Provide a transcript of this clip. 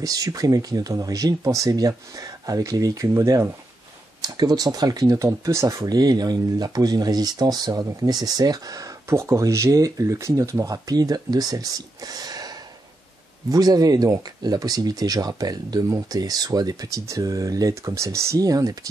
Supprimer le clignotant d'origine. Pensez bien, avec les véhicules modernes, que votre centrale clignotante peut s'affoler. La pose d'une résistance sera donc nécessaire pour corriger le clignotement rapide de celle-ci. Vous avez donc la possibilité, je rappelle, de monter soit des petites LED comme celle-ci, hein, des petites